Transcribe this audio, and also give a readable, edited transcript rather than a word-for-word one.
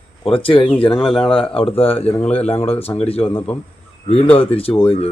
കുറച്ച് കഴിഞ്ഞ് ജനങ്ങളെല്ലാം കൂടെ, അവിടുത്തെ ജനങ്ങളെല്ലാം കൂടെ സംഘടിച്ച് വന്നപ്പം വീണ്ടും അത് തിരിച്ചു പോവുകയും ചെയ്തു.